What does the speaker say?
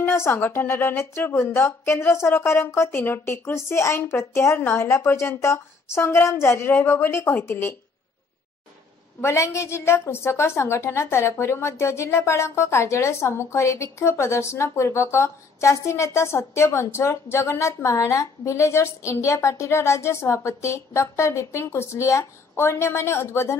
ସଂଗଠନର ନେତୃବୃନ୍ଦ କେନ୍ଦ୍ର ସରକାରଙ୍କ ତିନୋଟି କୃଷି ଆଇନ ପ୍ରତ୍ୟାହାର ନହେଲା ପର୍ଯ୍ୟନ୍ତ ସଂଗ୍ରାମ ଜାରି ରହିବ ବୋଲି କହିଥିଲେ। ବଲାଙ୍ଗୀର ଜିଲ୍ଲା କୃଷକ ସଂଗଠନ ତରଫରୁ ମଧ୍ୟ ଜିଲ୍ଲାପାଳଙ୍କ କାର୍ଯ୍ୟାଳୟ ସମ୍ମୁଖରେ ବିକ୍ଷୋଭ ପ୍ରଦର୍ଶନ ପୂର୍ବକ ଚାଷୀ ନେତା ସତ୍ୟ ବନଛୋର, ଜଗନ୍ନାଥ ମାହାଣା, ଭିଲେଜର୍ସ ଇଣ୍ଡିଆ ପାର୍ଟିର ରାଜ୍ୟ ସଭାପତି ଡକ୍ଟର ବିପିନ କୁଶଲିଆ ଓ ଅନ୍ୟମାନେ ଉଦ୍ବୋଧନ।